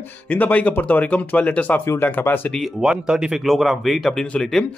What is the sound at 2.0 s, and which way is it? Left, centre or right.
Speech, left.